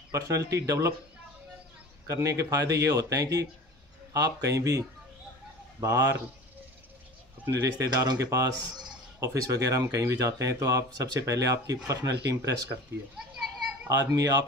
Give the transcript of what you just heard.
Personality develop करने के फ़ायदे ये होते हैं कि आप कहीं भी बाहर अपने रिश्तेदारों के पास, ऑफिस वगैरह में कहीं भी जाते हैं तो आप सबसे पहले आपकी पर्सनालिटी इम्प्रेस करती है। आदमी आप।